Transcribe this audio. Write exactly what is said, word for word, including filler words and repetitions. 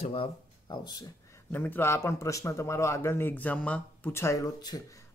જવાબ આવશે. અને મિત્રો, આ પણ પ્રશ્ન તમારો આગળની એક્ઝામમાં પૂછાયેલો જ છે.